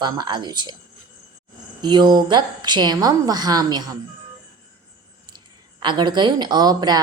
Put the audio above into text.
આપવામાં આવ્યું છે. યોગક્ષેમમ વહામ્યહમ. આગળ કહ્યું ને.